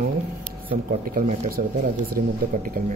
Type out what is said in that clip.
Now some cortical matters are there. I just remove the cortical matter.